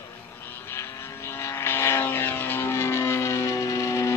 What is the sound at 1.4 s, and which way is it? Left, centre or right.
Vehicle, left.